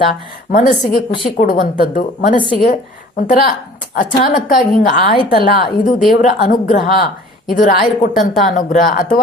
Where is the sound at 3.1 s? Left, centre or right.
Left.